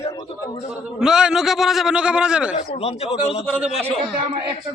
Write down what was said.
নৌকা পড়া যাবে, নৌকা পড়া যাবে।